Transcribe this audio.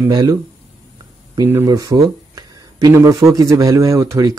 Value pin number 4, pin number 4 की जो value है वो थोड़ी।